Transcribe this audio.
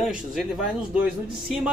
Ganchos, ele vai nos dois, no de cima.